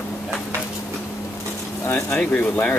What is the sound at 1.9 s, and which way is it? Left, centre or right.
Speech, left.